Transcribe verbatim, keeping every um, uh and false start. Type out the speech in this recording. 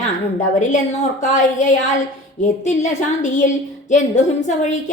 ഞാനുണ്ടവരിലെന്നോർക്കായികയാൽ എത്തില്ല ശാന്തിയിൽ. ജന്തുഹിംസ വഴിക്ക്.